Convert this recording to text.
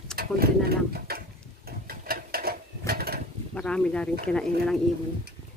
Kunti na lang. Marami na rin kinainan ng ibon.